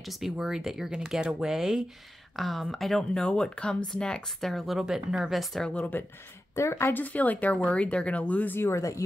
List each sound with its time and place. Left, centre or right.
0.0 s speech: centre
2.3 s speech: centre
3.2 s speech: centre
4.4 s speech: centre
5.9 s speech: left
6.5 s speech: left
6.9 s speech: left
8.5 s speech: left